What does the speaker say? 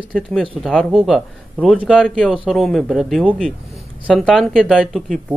स्थिति में सुधार होगा। रोजगार के अवसरों में वृद्धि होगी। संतान के दायित्व की।